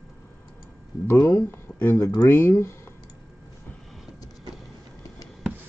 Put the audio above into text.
Boom, in the green.